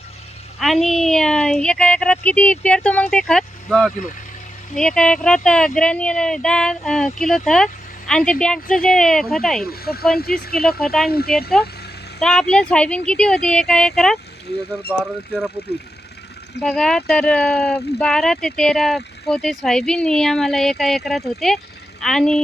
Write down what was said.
आणि एका एकरात किती पेरतो मग ते खत? 10 किलो. एका एकरात ग्रॅन्युअल 10 किलो खत आणि ते बॅगचं जे खत आहे तो 25 किलो खत आम्ही पेरतो. तर आपल्या सोयाबीन किती होती एका एकरात? एकर 12 ते 13 पोती होती. बघा, तर 12 ते 13 पोते सोयाबीन ही आम्हाला एका एकरात होते आणि.